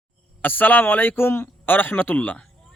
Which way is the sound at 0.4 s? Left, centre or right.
Left.